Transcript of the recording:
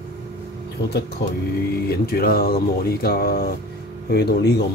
由得佢影住啦。咁我呢家去到呢個。